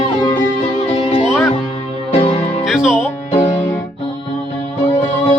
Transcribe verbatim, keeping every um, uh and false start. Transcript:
좋아요. 계속.